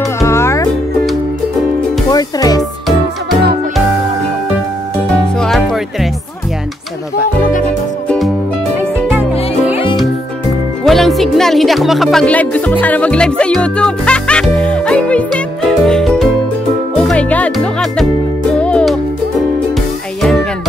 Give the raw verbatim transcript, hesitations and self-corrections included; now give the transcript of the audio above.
Our fortress. Sa baba po yun. So our fortress. Ayan, sa baba. May signal kasi? Walang signal. Hindi ako makapag-live. Gusto ko sana mag-live sa YouTube. Ay, wait. Oh my God. Look at the... Oh. Ayan, ganda.